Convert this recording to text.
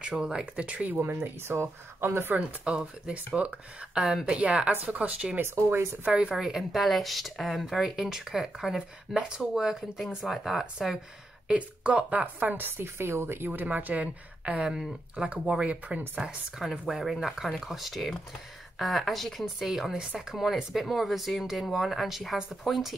Like the tree woman that you saw on the front of this book. But yeah, as for costume, it's always very, very embellished, very intricate kind of metal work and things like that. So it's got that fantasy feel that you would imagine, like a warrior princess kind of wearing that kind of costume. As you can see on this second one, it's a bit more of a zoomed in one, and she has the pointy